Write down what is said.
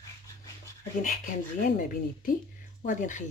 غادي نحكها مزيان ما بين يدي وغادي نخلي.